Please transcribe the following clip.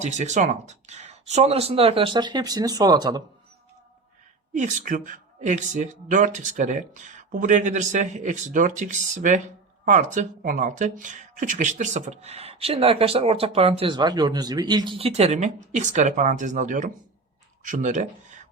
X eksi 16. Sonrasında arkadaşlar hepsini sola atalım. X küp eksi 4x kare. Bu buraya gelirse eksi 4x ve artı 16 küçük eşittir 0. Şimdi arkadaşlar ortak parantez var gördüğünüz gibi. İlk iki terimi x kare parantezine alıyorum. Şunları.